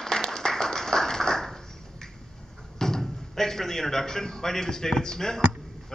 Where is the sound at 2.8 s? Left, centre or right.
Centre.